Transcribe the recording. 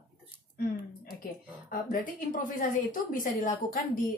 Gitu sih. Oke. Berarti improvisasi itu bisa dilakukan di